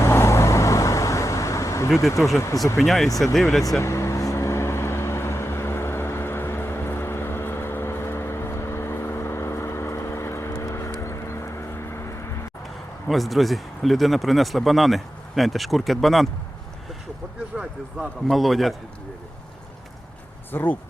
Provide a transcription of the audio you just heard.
Люди теж зупиняються, дивляться. Ось, друзі, людина принесла банани. Гляньте, шкурки від банан. Так что, подъезжайте задом. Молодят. С рук.